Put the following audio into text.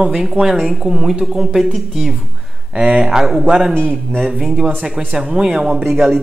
Vem com um elenco muito competitivo. O Guarani, né, vem de uma sequência ruim, é uma briga ali.